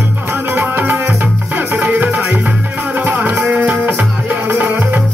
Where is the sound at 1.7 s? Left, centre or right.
Right.